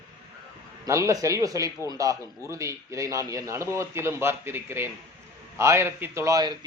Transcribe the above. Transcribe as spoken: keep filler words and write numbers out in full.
நல்ல செல்வ செழிப்பு உண்டாகும், உறுதி. இதை நான் என் அனுபவத்திலும் பார்த்திருக்கிறேன். ஆயிரத்தி தொள்ளாயிரத்தி.